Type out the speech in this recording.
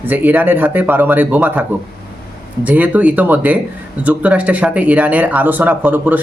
যে ইরানের হাতে পারমাণবিক বোমা থাকুক। যেহেতু ইতোমধ্যে যুক্তরাষ্ট্রের সাথে ইরানের আলোচনা ফলপ্রসূ।